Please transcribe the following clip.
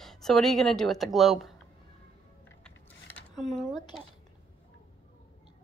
So what are you going to do with the globe? I'm going to look at it.